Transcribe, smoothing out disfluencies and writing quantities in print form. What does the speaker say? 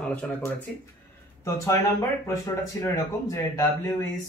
আলোচনা করেছি। তো 6 নম্বর প্রশ্নটা ছিল এরকম যে WH।